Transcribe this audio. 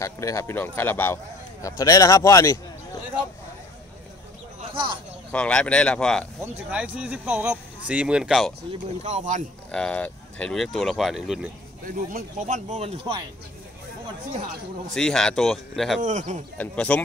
คักเลยครับพี่น้อง คาราบาวครับ เท่าใดล่ะครับพ่อนี่ ครับ ราคา ฮ้องหลายปานใดล่ะพ่อ ผมสิขาย 49 ครับ 49,000 49,000 ให้ลูกจักตัวละพ่อนี่รุ่นนี้ ได้ลูกมันบ่มันห้อย บ่มันสี่ห้าตัวแล้ว สี่ห้าตัวนะครับ อันผสม